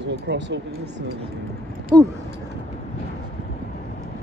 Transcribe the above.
We'll cross over the sun. Ooh.